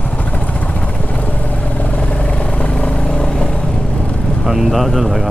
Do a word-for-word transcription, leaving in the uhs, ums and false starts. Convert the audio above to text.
अंदाज़ा लगा।